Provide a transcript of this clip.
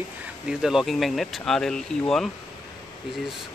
This is the locking magnet RLE1. This is